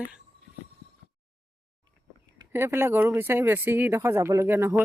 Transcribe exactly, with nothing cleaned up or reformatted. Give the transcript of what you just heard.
সেইফালে গৰু বিচাৰি বেছি ডোখৰ যাবলগীয়া নহ'ল।